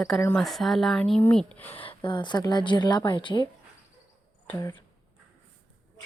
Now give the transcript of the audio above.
कारण मसाला आणि मीठ सगळा जिरला पाहिजे. तर.